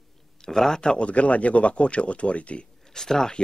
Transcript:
Vrata od grla njegova ko će otvoriti? Strah je.